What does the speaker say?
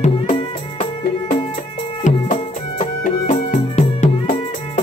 (no speech)